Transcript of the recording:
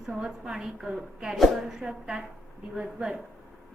सहजपणे कॅरी करू शकतात दिवसभर.